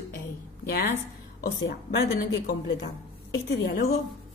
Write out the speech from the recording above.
A. Yes? O sea, van a tener que completar este diálogo.